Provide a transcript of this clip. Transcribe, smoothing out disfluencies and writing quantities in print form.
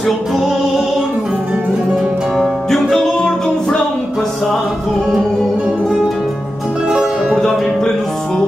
Outono, de um calor de um verão passado, acordava em pleno.